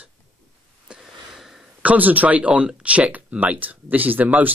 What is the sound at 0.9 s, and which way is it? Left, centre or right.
Wheeze, centre.